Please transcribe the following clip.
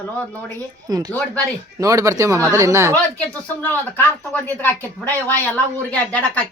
ನೋಡಿ ನೋಡಿ ಬರ್ರಿ. ನೋಡಿ ಬರ್ತೀವಮ್ಮ ಮೊದಲು ಇನ್ನ. ತಗೊಳೋದ್ಕಿಂತ ಸುಮ್ಮನೆ ಒಂದು ಕಾರ್ ತಗೊಂಡಿದ್ರ ಆಕಿತ್ ಬಿಡ ಇವ, ಎಲ್ಲ ಊರಿಗೆ ಅಡ್ಡಾಡಕ್.